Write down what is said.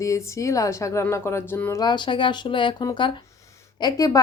দিয়েছি লাল শাক রান্না করার জন্য। লাল শাকে আসলে এখনকার একেবারে।